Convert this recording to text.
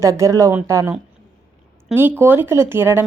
దగ్గరలో ఉంటాను. నీ కోరికలు తీరడం.